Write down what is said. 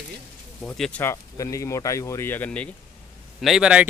बहुत ही अच्छा गन्ने की मोटाई हो रही है गन्ने की, नई वैरायटी।